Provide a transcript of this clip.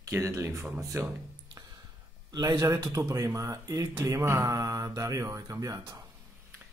Chiede delle informazioni. L'hai già detto tu prima, il clima, Dario, è cambiato.